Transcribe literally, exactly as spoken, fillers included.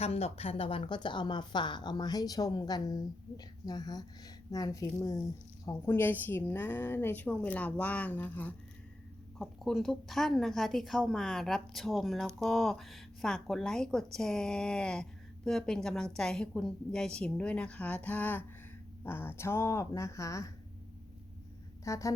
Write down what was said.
ทำดอกทานตะวันก็จะเอามาฝากเอามาให้ชมกัน นะคะ งานฝีมือของคุณยายฉิมนะในช่วงเวลาว่างนะคะ ขอบคุณทุกท่านนะคะที่เข้ามารับชมแล้วก็ฝากกดไลค์กดแชร์ เพื่อเป็นกำลังใจให้คุณยายฉิมด้วยนะคะ ถ้า อาชอบนะคะ ถ้าท่าน